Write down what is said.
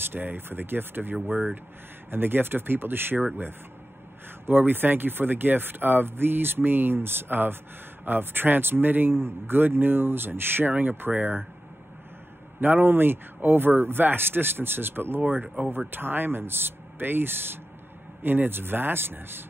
Day for the gift of your word and the gift of people to share it with. Lord, we thank you for the gift of these means of transmitting good news and sharing a prayer, not only over vast distances, but Lord, over time and space in its vastness.